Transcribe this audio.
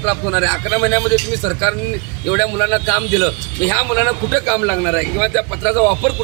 प्राप्त होणार आहे? 11 महिन्यामध्ये तुम्ही सरकारने एवढ्या मुलांना काम दिलं, मग ह्या मुलांना कुठं काम लागणार आहे किंवा त्या पत्राचा वापर कुठं?